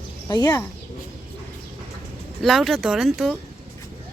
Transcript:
ভাইয়া, লাউটা ধরেন তো।